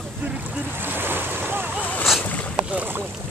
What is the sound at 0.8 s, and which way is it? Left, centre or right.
Boat, right.